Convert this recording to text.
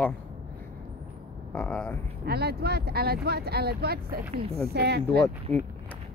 À la droite, à la droite, à la droite, c'est un cercle. Droite.